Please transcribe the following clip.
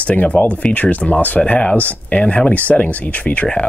Of all the features the MOSFET has and how many settings each feature has.